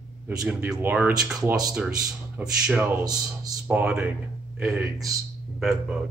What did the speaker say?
There's going to be large clusters of shells, spawning, eggs, bed bugs.